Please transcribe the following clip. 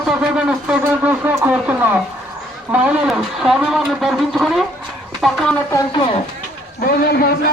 ప్రసాదాన్ని స్వీకరించాల్సిందిగా కోరుతున్నాం. మహిళలు స్వామివారిని దర్శించుకుని పక్కన ఉన్న టెంట్లో భోజనాలు పెడుతున్నారు.